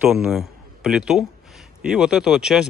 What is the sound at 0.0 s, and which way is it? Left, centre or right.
A man's voice, centre.